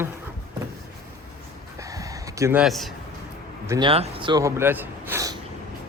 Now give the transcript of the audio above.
Кінець дня цього, блядь.